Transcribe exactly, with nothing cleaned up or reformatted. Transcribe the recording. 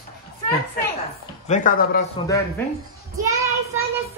Footprints. Vem cá dar abraço no Daddy, vem. Yeah, I found a.